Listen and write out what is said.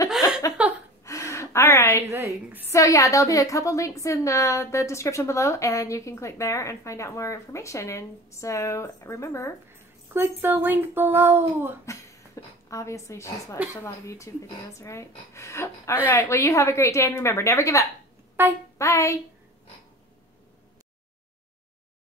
All Oh, gee, right. thanks. So yeah, there'll be a couple links in the description below, and you can click there and find out more information. And so remember, Click the link below. obviously she's watched a lot of YouTube videos, right? All right. Well, you have a great day, and remember, never give up. Bye. Bye.